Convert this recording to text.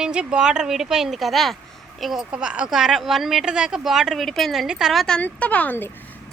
నుంచి బార్డర్ విడిపోయింది కదా, ఒక 1 మీటర్ దాకా బార్డర్ విడిపోయిందండి. తర్వాత అంతా బాగుంది.